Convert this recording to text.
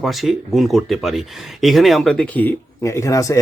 পাশাপাশি গুণ করতে পারি। এখানে আমরা দেখি এখানে আছে।